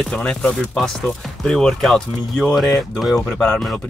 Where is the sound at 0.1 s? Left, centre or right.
Centre.